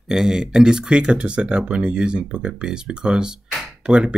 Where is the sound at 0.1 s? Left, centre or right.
Centre.